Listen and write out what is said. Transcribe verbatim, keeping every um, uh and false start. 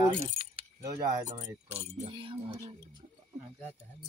लो जाए तुम्हें एक तौलिया।